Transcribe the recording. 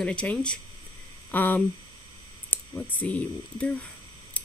Gonna change. Let's see. There.